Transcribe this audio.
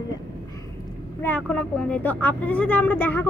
আমরা এখনো পৌঁছাই, তো আপনাদের সাথে আমরা দেখা।